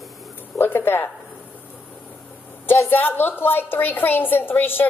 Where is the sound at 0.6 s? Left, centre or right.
Left.